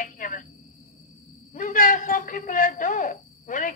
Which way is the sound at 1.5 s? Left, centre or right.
Left.